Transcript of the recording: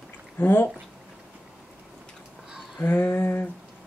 お、へえ。